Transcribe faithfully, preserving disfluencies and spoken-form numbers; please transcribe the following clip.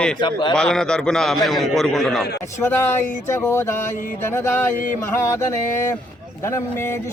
బాలన్న తరపున మేము కోరుకుంటున్నాం. అశ్వదాయి చ గోదాయి ధనదాయి మహాధనే ధనం మే.